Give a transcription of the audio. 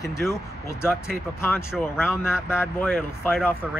Can do. We'll duct tape a poncho around that bad boy. It'll fight off the rain.